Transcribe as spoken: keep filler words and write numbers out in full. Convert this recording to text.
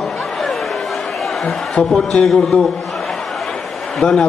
Support చేయకూడదు, దాన్ని.